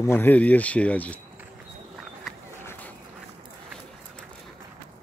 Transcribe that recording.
Orman her yer şey acı.